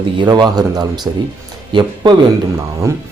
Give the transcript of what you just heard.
இரவாக இருந்தாலும் சரி, எப்போ வேண்டும்னாலும்.